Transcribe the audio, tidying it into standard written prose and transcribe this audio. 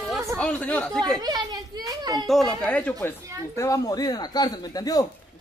Vámonos, señora, así que con todo lo que ha hecho, pues usted va a morir en la cárcel, ¿me entendió?